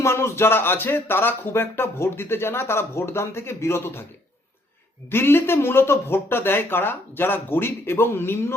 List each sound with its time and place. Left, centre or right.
0.0 s speech: left
5.1 s speech: left